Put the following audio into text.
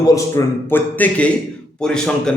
Student প্রত্যেকেই পরিসংখ্যান।